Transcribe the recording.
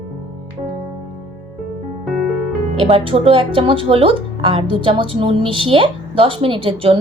এবার ছোট 1 চামচ হলুদ আর 2 চামচ নুন মিশিয়ে 10 মিনিটের জন্য।